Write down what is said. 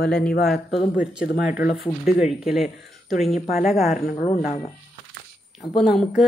തന്നെ ഈ വറുത്തതും പൊരിച്ചതുമായിട്ടുള്ള ഫുഡ് കഴിക്കൽ തുടങ്ങിയ പല കാരണങ്ങളും ഉണ്ടാകാം. അപ്പോൾ നമുക്ക്